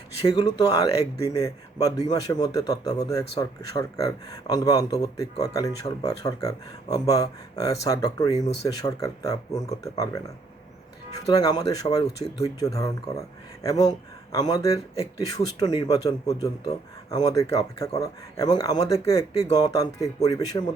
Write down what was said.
সেগুলো তো আর একদিনে বা 2 মাসের মধ্যে তত্ত্বাবধায়ক সরকার বা অন্তর্বর্তীকালীন সরকার বা স্যার ডক্টর ইউনূসের সরকার তা পূরণ করতে পারবে না। সুতরাং আমাদের সবার উচিত ধৈর্য ধারণ করা এবং আমাদের একটি সুষ্ঠু নির্বাচন পর্যন্ত আমাদেরকে অপেক্ষা করা এবং আমাদেরকে একটি গণতান্ত্রিক পরিবেশের মধ্যে।